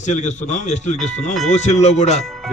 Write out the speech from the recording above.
ఎస్సీలకు ఇస్తున్నాం, ఎస్టీలకు ఇస్తున్నాం, ఓసీల్లో కూడా.